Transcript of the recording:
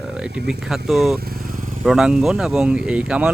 একটি বিখ্যাত রণাঙ্গন এবং এই কামাল।